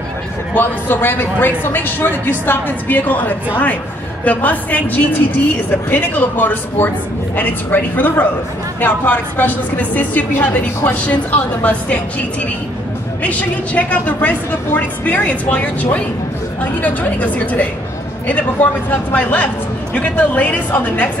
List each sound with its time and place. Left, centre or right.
0.6 s a woman's voice: left
13.2 s a woman's voice: centre